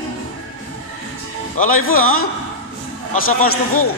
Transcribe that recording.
Ăla-i vă, a? Așa faci tu vouă?